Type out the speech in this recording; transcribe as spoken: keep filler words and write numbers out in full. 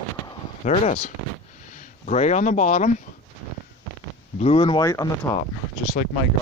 There it is. Gray on the bottom, blue and white on the top, just like my